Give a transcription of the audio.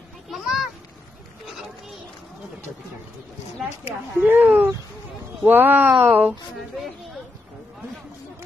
Mama. Yeah. Wow.